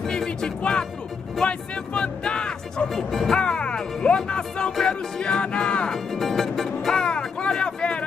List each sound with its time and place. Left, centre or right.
0.0 s music: centre
0.6 s speech: centre
2.9 s speech: centre
3.3 s music: centre
6.1 s music: centre
7.0 s a sound: centre